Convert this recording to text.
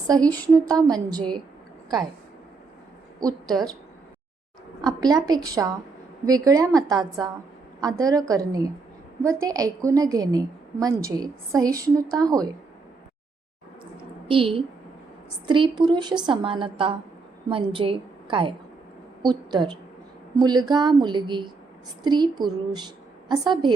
सहिष्णुता म्हणजे काय? उत्तर. आपल्यापेक्षा वेगळ्या मताचा आदर करणे व ते ऐकून घेणे म्हणजे सहिष्णुता होय. ई. स्त्री-पुरुष समानता म्हणजे काय? उत्तर. मुलगा-मुलगी, स्त्री-पुरुष असा भेद.